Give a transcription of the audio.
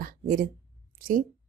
Miren, ¿sí?